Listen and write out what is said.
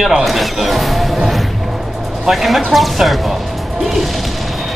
I'll admit though. Like in the crossover.